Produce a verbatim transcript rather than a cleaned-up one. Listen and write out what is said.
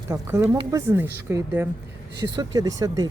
Так, килимок без знижки йде. шістсот п'ятдесят дев'ять.